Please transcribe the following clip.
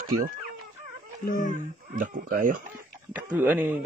Kyo. Dako kayo. Dako ani.